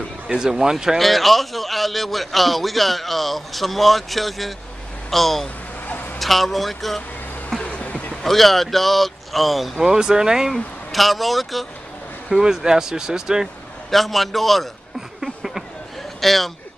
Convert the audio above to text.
Is it one trailer? And also, I live with, we got some more children, Tyronica. We got a dog. What was their name? Tyronica. Who was that's your sister? That's my daughter. And